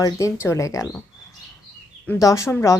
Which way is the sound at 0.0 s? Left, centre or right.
Left.